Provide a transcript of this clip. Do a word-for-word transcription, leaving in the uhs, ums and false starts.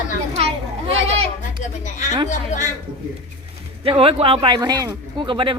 อย่าถ่าย เกลือจะบอกนะเกลือเป็นไงอ่ะเกลือไปดูอ่ะ จะโอ้ยกูเอาไปมาแห้งกูก็บ่ได้